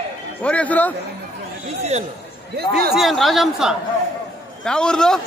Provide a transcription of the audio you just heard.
ಊರ ಹೆಸರು? BCN Rajahamsa. ಯಾವ ಊರ್ದು?